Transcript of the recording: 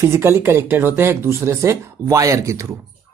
Physically connected होते हैं एक दूसरे से वायर के थ्रू।